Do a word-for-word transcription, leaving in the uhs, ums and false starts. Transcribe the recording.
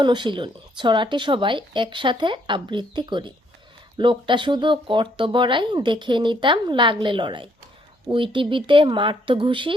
অনুশীলনী। ছড়াটি সবাই একসাথে আবৃত্তি করি। লোকটা শুধু করত বড়াই, দেখে নিতাম লাগলে লড়াই। উইটিবিতে মারত ঘুষি।